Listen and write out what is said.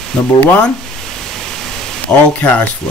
Number one, all cash flow.